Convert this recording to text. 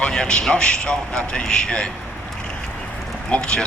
Koniecznością na tej ziemi. Mógł cię.